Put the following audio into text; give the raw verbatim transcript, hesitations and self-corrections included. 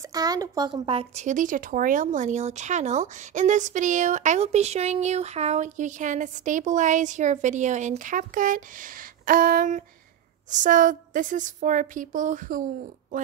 And welcome back to the Tutorial Millennial channel. In this video, I will be showing you how you can stabilize your video in CapCut. Um, so this is for people who